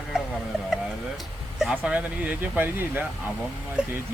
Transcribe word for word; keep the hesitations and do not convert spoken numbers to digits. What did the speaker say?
പറഞ്ഞത്. അതായത് ആ സമയത്ത് എനിക്ക് ചേച്ചിയെ പരിചയമില്ല. അപ്പം ചേച്ചി.